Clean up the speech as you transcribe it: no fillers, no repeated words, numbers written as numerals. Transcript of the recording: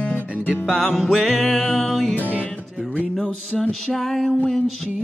And if I'm well, you can't. There ain't no sunshine when she.